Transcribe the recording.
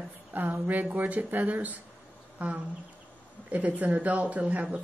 Red gorget feathers. If it's an adult, it'll have a